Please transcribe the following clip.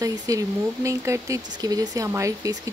सही से रिमूव नहीं करते, जिसकी वजह से हमारे फेस की।